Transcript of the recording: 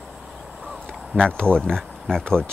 นักโทษนะนักโทษ